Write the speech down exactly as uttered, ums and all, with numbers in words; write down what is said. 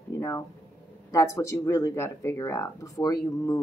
You know, that's what you really gotta figure out before you move.